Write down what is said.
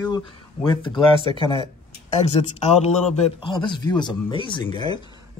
With the glass that kind of exits out a little bit. Oh, this view is amazing, guys.